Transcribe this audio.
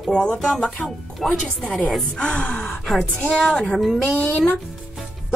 All of them. Look how gorgeous that is. Her tail and her mane.